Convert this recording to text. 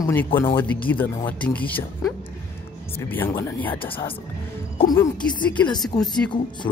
Niko na wadhigidha na watingisha. Bibi yangu ananiacha sasa. Kumbe Mkisii kila siku usiku.